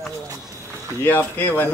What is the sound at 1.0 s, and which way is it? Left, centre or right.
Speech, left.